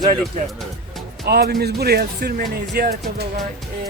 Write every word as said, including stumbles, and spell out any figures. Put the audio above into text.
Özellikle. Yapıyorum, evet. Abimiz buraya Sürmene'yi ziyaret olan e,